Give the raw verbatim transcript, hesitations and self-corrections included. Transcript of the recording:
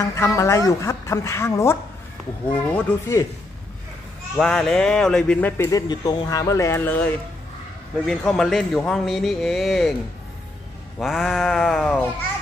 ทำอะไรอยู่ครับทำทางรถ โอ้โห ดูสิ ว่าแล้วเลยวินไม่ไปเล่นอยู่ตรงฮาร์เบอร์แลนด์เลย เลยวินเข้ามาเล่นอยู่ห้องนี้นี่เอง ว้าว